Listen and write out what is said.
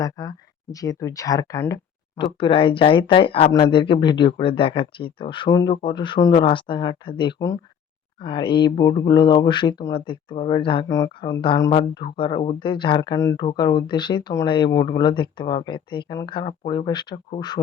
এলাকা যেহেতু ঝাড়খণ্ড, তো প্রায় যাই তাই আপনাদেরকে ভিডিও করে দেখাচ্ছি। তো সুন্দর, কত সুন্দর রাস্তাঘাটটা দেখুন। আর এই বোর্ডগুলো অবশ্যই তোমরা দেখতে পাবে ঝাড়খণ্ড, কারণ ধানবাদ ঢোকার উদ্দেশ্যে, ঝাড়খণ্ড ঢোকার উদ্দেশ্যেই তোমরা এই বোর্ডগুলো দেখতে পাবে। তো এখানকার পরিবেশটা খুব সুন্দর।